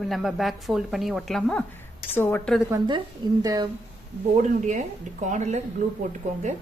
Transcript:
நம்ம back fold பண்ணி ஒட்டலாமா? So ஒட்டுறதுக்கு வந்து இந்த போர்டினுடைய கார்னரில் க்ளூ போட்டுக்கோங்க.